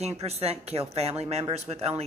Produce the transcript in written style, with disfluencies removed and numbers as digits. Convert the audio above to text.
15% kill family members, with only